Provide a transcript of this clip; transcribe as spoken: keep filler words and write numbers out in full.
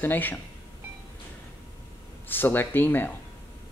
Destination. Select email.